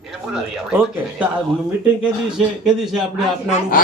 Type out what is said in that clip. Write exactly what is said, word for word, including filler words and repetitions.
એને બોલાવીએ આપણે. ઓકે, તો આ મીટિંગ કે દિવસે કે દિવસે આપણે આપના?